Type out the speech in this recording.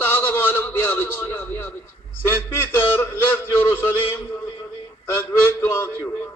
ആകമാനം വ്യാപിച്ചു. Saint Peter left Jerusalem and went to Antioch.